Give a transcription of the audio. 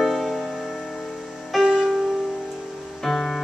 (no speech)